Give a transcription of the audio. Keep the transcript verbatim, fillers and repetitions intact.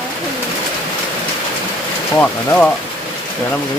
ຮອດແລ້ວเนาะแต่นั้นมันก็